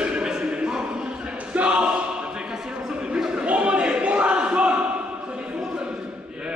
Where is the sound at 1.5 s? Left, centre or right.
Right.